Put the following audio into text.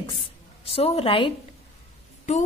So write 2.